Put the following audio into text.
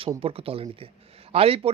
সম্পর্ক তলানিতে। আর এই।